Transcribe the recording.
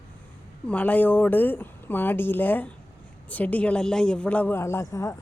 மலையோடு மாடியில் செடிகளெல்லாம் எவ்வளவு அழகாக.